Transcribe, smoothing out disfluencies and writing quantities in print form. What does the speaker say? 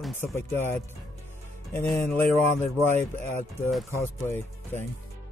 And stuff like that. And then later on they arrive at the cosplay thing.